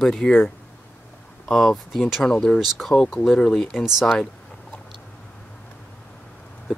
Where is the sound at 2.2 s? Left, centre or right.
Centre.